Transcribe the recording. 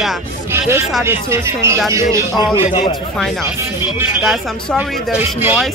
Yeah, these are the two teams that made it all the way to finals. Guys, I'm sorry there is noise.